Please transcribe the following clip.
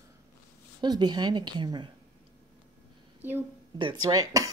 Who's behind the camera? You. That's right.